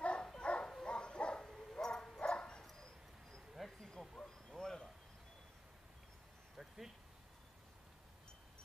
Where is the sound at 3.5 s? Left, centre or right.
Centre.